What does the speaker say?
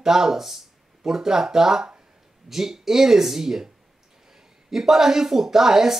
Refutá-las por tratar de heresia. E para refutar essa